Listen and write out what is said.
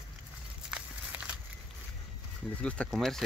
Les gusta comerse.